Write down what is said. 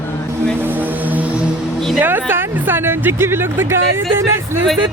Merhaba. Yine Ya sen önceki vlogda gayet Lezzet lezzet.